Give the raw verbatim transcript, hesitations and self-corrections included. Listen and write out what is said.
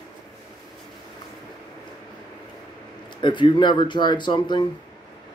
If you've never tried something,